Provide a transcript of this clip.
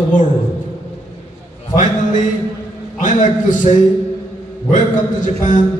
World. Finally, I like to say, welcome to Japan.